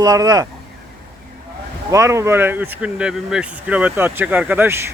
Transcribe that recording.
Var mı böyle 3 günde 1500 kilometre atacak arkadaş?